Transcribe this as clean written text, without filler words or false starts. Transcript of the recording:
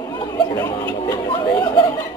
Sila mama tayo na place.